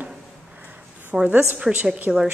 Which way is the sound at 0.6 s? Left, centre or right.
Right.